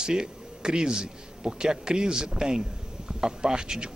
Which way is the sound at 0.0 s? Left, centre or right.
Right.